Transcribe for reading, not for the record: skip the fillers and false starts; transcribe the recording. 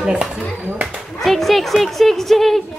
Shake, shake, shake, shake, shake.